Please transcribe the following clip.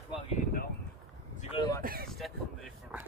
About getting down. So you gotta like step on the different.